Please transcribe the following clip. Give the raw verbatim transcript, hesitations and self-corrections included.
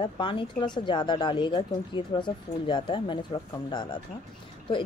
पानी थोड़ा सा ज़्यादा डालिएगा क्योंकि ये थोड़ा सा फूल जाता है, मैंने थोड़ा कम डाला था। तो।